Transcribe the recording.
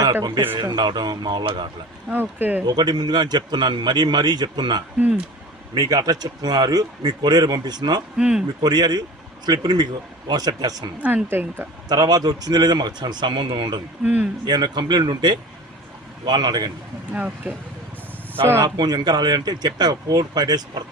పంపి రిటర్న్ రావడం మా వల్ల కావట్లే. ఒకటి ముందుగా చెప్తున్నాను, మరీ మరీ చెప్తున్నా. మీకు అడ్రస్ చెప్తున్నారు, మీకు కొరియర్ పంపిస్తున్నాం. మీ కొరియర్ స్లిప్ని మీకు వాట్సాప్ చేస్తున్నాం. అంతే ఇంకా. తర్వాత వచ్చింది లేదా మాకు సంబంధం ఉండదు. ఏమైనా కంప్లైంట్ ఉంటే వాళ్ళని అడగండి. నాకు ఫోన్ ఇంకా రాలేదంటే చెప్పా, 4-5 డేస్ పడుతుంది.